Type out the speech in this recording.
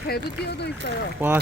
배도 띄워져 있어요. 와.